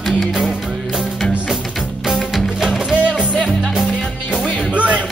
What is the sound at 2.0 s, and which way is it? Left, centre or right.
Music, centre.